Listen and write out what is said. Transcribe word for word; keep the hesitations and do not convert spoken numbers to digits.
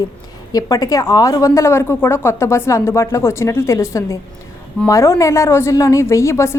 ఇప్పటికే ఆరు వందల వరకు కూడా కొత్త బస్సులు అందుబాటులోకి వచ్చినట్లు తెలుస్తుంది. మరో నెల రోజుల్లోని వెయ్యి బస్సులు.